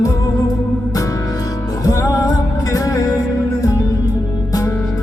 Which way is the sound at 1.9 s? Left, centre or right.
Left.